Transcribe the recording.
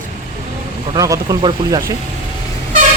ঘটনা কতক্ষণ পরে পুলিশ আসে?